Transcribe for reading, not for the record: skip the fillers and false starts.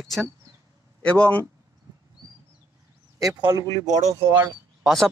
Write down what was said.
দেখছেন। এবং এই ফলগুলি বড় হওয়ার পাশাপাশি।